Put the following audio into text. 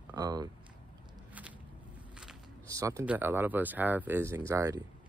Something that a lot of us have is anxiety.